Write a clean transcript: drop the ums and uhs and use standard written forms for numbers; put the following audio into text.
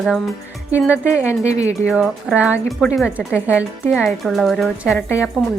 ഇന്നത്തെ എന്റെ വീഡിയോ റാഗിപ്പൊടി വെച്ചിട്ട് ഹെൽത്തി ആയിട്ടുള്ള ഒരു ചിരട്ടയപ്പം.